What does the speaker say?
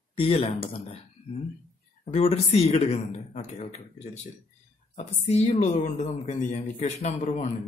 T അല്ല കണ്ടെത്തണ്ടേ? അപ്പൊ ഇവിടെ ഒരു സി എടുക്കുന്നുണ്ട്. ഓക്കെ ഓക്കെ okay, ശരി ശരി. അപ്പൊ സി ഉള്ളത് കൊണ്ട് നമുക്ക് എന്ത് ചെയ്യാം? Equation number 1-ൽ.